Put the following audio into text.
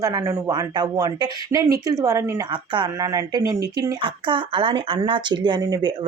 నన్ను నువ్వు అంటావు అంటే, నేను నిఖిల్ ద్వారా నిన్ను అక్క అన్నానంటే, నేను నిఖిల్ని అక్క అలానే అన్నా చెల్లి అని.